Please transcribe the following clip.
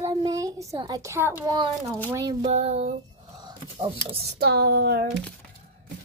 I made. So a cat one, a rainbow, a star.